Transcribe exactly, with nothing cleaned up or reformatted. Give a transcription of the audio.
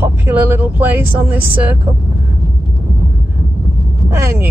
Popular little place on this circle. And you